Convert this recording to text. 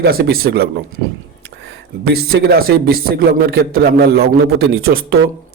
রাশি বৃশ্চিক লগ্ন। বৃশ্চিক রাশি বৃশ্চিক লগ্নের ক্ষেত্রে আপনার লগ্নপতি নিচস্থ।